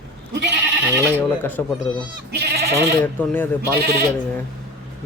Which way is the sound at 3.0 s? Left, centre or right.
Centre.